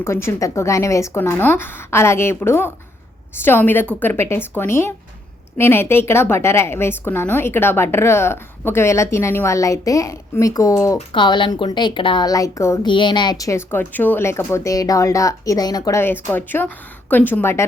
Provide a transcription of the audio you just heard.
కొంచెం తక్కువగానే వేసుకున్నాను. అలాగే ఇప్పుడు స్టవ్ మీద కుక్కర్ పెట్టేసుకొని నేనైతే ఇక్కడ బటర్ వేసుకున్నాను. ఇక్కడ బటర్ ఒకవేళ తినని వాళ్ళైతే మీకు కావాలనుకుంటే ఇక్కడ లైక్ గీ అయినా యాడ్ చేసుకోవచ్చు, లేకపోతే డాల్డా ఇదైనా కూడా వేసుకోవచ్చు. కొంచెం బటర్.